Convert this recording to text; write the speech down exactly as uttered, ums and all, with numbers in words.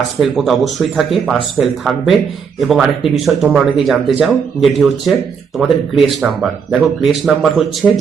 Pass fail প্রথা অবশ্যই থাকে, পাস ফেল থাকবে। এবং আরেকটি বিষয় তোমরা অনেকেই জানতে চাও, যেটি হচ্ছে তোমাদের গ্রেস নাম্বার। দেখো, গ্রেস নাম্বার হচ্ছে।